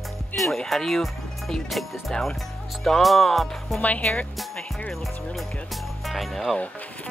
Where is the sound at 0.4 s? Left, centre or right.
Centre.